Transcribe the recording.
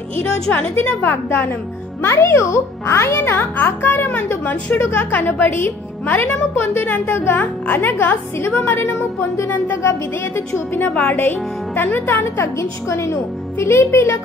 ఈరోజు అనుదిన వాగ్దానం. మరియు ఆయన ఆకారమందు మనుషుడుగా కనబడి మరణము పొందునంతగా, అనగా సిలువ మరణము పొందునంతగా విధేయత చూపిన వాడై తన్ను తాను తగ్గించుకొనెను. ఫిలిప్పీలకు.